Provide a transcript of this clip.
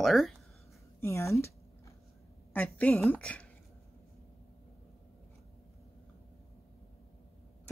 And I think